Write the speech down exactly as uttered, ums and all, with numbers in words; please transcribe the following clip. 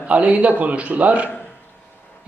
Aleyhinde konuştular.